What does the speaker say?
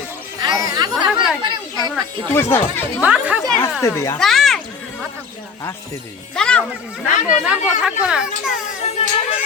একটু বসে থাকো। আসতে দেই, আসতে দেই। নামবো নামবো, থাকবো না।